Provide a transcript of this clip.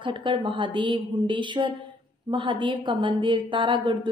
खटकड़ महादेव, हुंडेश्वर महादेव का मंदिर, तारागढ़।